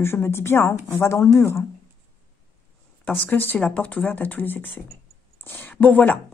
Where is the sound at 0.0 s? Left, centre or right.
Left.